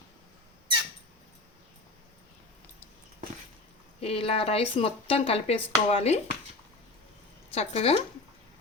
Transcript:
ఇలా రైస్ మొత్తం కలిపేసుకోవాలి చక్కగా.